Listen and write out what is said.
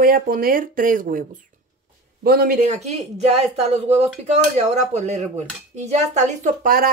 Voy a poner 3 huevos. Bueno, miren, aquí ya están los huevos picados y ahora pues le revuelvo. Y ya está listo para